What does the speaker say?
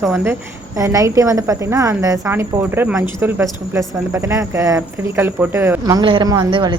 So வந்து நைட்டே வந்து பார்த்திங்கன்னா அந்த சாணி பவுட்ரு, மஞ்சத்தூள் ஃபஸ்ட்டு ப்ளஸ் வந்து பார்த்திங்கன்னா ஃபெவிக்கால் போட்டு மங்களகரமாக வந்து.